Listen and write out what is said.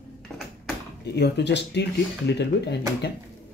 You have to just tilt it a little bit and you can.